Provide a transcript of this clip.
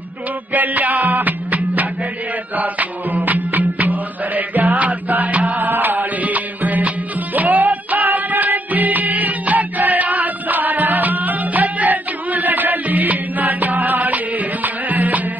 तू गल्या झगड़े का सो जो दरगाह आले में। ओ सावन बीत गया सारा, कदे झूल गली न डाले में।